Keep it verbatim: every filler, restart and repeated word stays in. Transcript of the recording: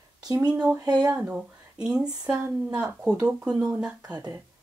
君の部屋の陰惨な孤独の中で。